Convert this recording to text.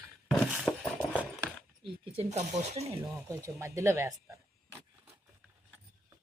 ఈ kitchen compost నేను కొంచెం మధ్యలో వేస్తాను.